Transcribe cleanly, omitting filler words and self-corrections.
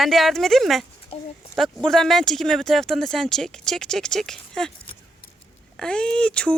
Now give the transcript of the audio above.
Ben de yardım edeyim mi? Evet. Bak buradan ben çekeyim, öbür taraftan da sen çek. Çek çek çek. Heh. Ay çok.